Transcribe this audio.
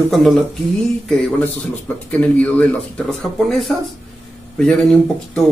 Yo cuando la adquirí, que bueno, esto se los platiqué en el video de las guitarras japonesas, pues ya venía un poquito